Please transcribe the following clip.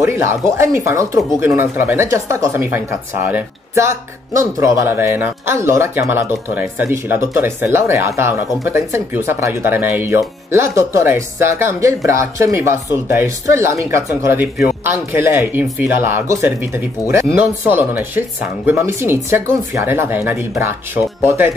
L'ago e mi fa un altro buco in un'altra vena e già sta cosa mi fa incazzare. Zac, non trova la vena. Allora chiama la dottoressa, dici la dottoressa è laureata, ha una competenza in più, saprà aiutare meglio. La dottoressa cambia il braccio e mi va sul destro e là mi incazzo ancora di più. Anche lei infila l'ago, servitevi pure. Non solo non esce il sangue, ma mi si inizia a gonfiare la vena del braccio. Potete